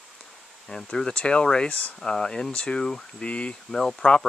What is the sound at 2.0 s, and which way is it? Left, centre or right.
Speech, centre.